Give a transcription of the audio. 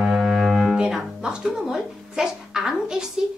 Genau. Machst du noch mal? Siehst du, eng ist sie.